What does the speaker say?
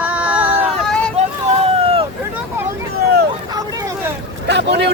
কাপড়ে।